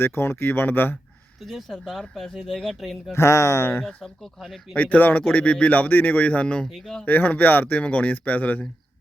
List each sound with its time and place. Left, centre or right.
0.0 s speech: left
1.4 s speech: centre
3.1 s speech: left
3.8 s speech: centre
4.7 s a man's voice: centre
6.7 s speech: centre
7.0 s speech: left